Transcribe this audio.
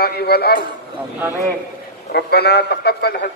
والأرض. آمين. ربنا تقبل.